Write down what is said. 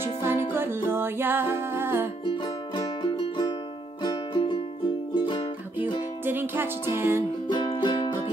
You find a good lawyer. I hope you didn't catch a tan. Hope